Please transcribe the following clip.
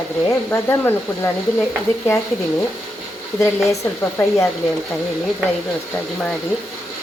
ಆದರೆ ಬಾದಾಮನ್ನು ಕೂಡ ನಾನು ಇದಕ್ಕೆ ಹಾಕಿದ್ದೀನಿ. ಇದರಲ್ಲೇ ಸ್ವಲ್ಪ ಫ್ರೈ ಆಗಲಿ ಅಂತ ಹೇಳಿ ಡ್ರೈ ರೋಸ್ಟಾಗಿ ಮಾಡಿ.